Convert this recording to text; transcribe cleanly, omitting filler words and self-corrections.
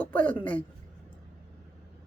똑 빠졌네.